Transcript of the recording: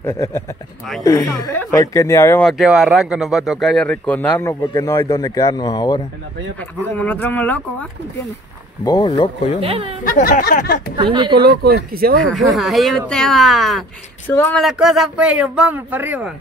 Porque ni sabemos a qué barranco nos va a tocar ir a rinconarnos porque no hay donde quedarnos ahora. Como nosotros somos locos, ¿va? ¿Entiendes? Vos, loco, yo no. El único loco desquiciado. Ahí usted va. Subamos la cosa, pues, y vamos para arriba.